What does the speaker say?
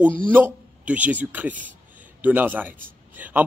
Au nom de Jésus-Christ de Nazareth.